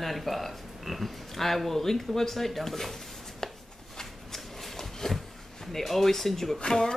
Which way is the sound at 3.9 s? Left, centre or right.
Centre.